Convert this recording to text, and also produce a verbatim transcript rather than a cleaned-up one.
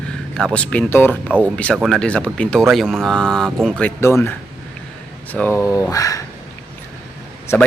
Tapos pintor, pauumpisa ko na din sa pagpintura yung mga concrete doon. So, sabay.